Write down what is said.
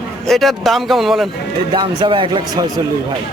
এটার দাম কেমন বলেন? এই দাম চাবে 1,46,000 ভাই।